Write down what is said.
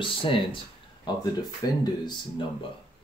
Of the defender's number.